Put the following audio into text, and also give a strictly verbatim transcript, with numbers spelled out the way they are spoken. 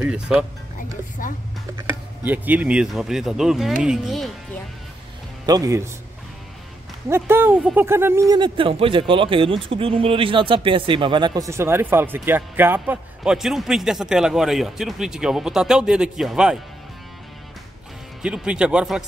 Olha só. Olha só. E aqui ele mesmo, o apresentador Mig. Então, guerreiros. Netão, vou colocar na minha, Netão. Pois é, coloca aí. Eu não descobri o número original dessa peça aí, mas vai na concessionária e fala que isso aqui é a capa. Ó, tira um print dessa tela agora aí, ó. Tira um print aqui, ó. Vou botar até o dedo aqui, ó. Vai. Tira o print agora, fala que